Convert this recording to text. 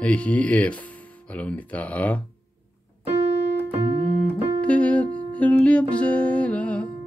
Hei hi F a lo ni ta a. Liam zela.